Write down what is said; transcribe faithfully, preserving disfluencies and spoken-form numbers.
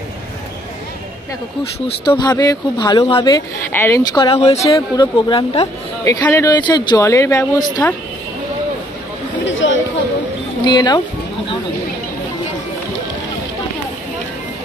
দেখো খুব সুস্থভাবে খুব ভালোভাবে অ্যারেঞ্জ করা হয়েছে পুরো প্রোগ্রামটা। এখানে রয়েছে জলের ব্যবস্থা, জল খাবো, নিয়ে নাও।